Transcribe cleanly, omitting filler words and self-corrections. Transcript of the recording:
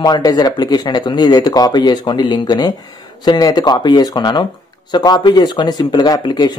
Monetiser application అనేది ఉంది. ఇదైతే కాపీ చేసుకోండి లింక్ని. సో నేనైతే కాపీ చేసుకున్నాను. సో కాపీ చేసుకొని సింపుల్గా అప్లికేషన్.